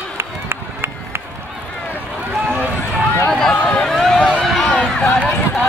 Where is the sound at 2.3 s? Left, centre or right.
Right.